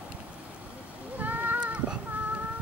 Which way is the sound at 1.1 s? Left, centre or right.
Right.